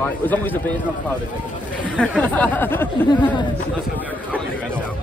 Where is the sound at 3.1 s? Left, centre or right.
Centre.